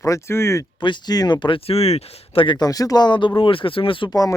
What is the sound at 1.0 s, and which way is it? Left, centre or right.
Speech, left.